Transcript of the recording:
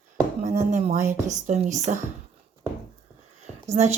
У мене немає тістоміса. Значить,